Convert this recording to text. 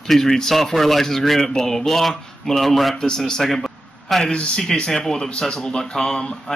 Please read software license agreement, blah, blah, blah. I'm going to unwrap this in a second. Hi, this is CK Sample with Obsessable.com.